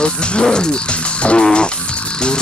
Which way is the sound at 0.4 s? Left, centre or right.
Left.